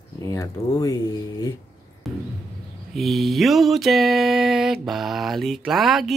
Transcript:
Niat, wih. Yuhu cek, balik lagi.